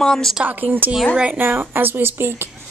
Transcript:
Mom's talking to you right now as we speak.